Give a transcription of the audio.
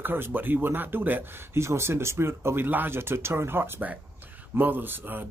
Curse, but he will not do that. He's going to send the spirit of Elijah to turn hearts back. Mothers,